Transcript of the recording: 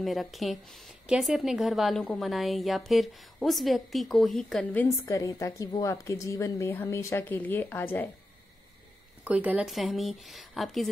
में रखें, कैसे अपने घर वालों को मनाएं या फिर उस व्यक्ति को ही कन्विंस करें ताकि वो आपके जीवन में हमेशा के लिए आ जाए। कोई गलत फहमी आपकी।